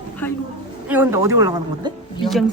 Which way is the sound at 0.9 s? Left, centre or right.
Centre.